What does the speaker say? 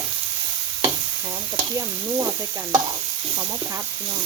หอมกระเทียมนัวใส่กัน เอามาผัดพี่น้อง